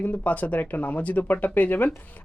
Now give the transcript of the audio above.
কিন্তু 5 হাতের একটা নামাজি দোপাট্টা পেয়ে যাবেন।